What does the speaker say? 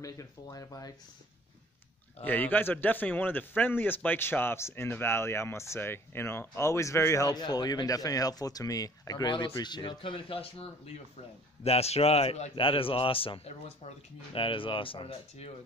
Making a full line of bikes. Yeah, you guys are definitely one of the friendliest bike shops in the valley, I must say. You know, always very helpful. You've been definitely helpful to me. I greatly appreciate it. Come in a customer, leave a friend. That's right. That is awesome. Everyone's part of the community. That is awesome. Part of that too.